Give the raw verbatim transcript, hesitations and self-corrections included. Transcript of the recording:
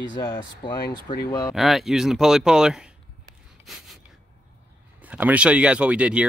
These uh, splines pretty well. All right, using the pulley puller. I'm gonna show you guys what we did here.